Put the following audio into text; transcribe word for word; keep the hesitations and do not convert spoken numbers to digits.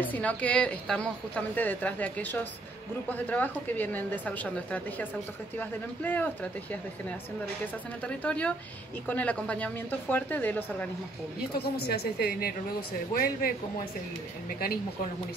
Sino que estamos justamente detrás de aquellos grupos de trabajo que vienen desarrollando estrategias autogestivas del empleo, estrategias de generación de riquezas en el territorio y con el acompañamiento fuerte de los organismos públicos. ¿Y esto cómo se hace este dinero? ¿Luego se devuelve? ¿Cómo es el, el mecanismo con los municipios?